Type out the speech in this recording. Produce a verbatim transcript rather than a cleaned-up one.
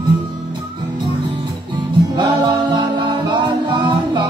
La la la la la la la.